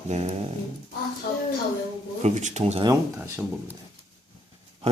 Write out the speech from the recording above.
네. 아, 다 외우고. 불규칙 동사형 다시 한번 보면 돼.